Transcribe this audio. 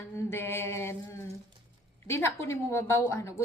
And then di na po nimo mabaw-an ug.